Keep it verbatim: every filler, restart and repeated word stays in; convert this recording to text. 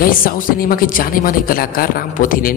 Guys, south cinema के जाने माने कलाकार राम पोथिनेनी।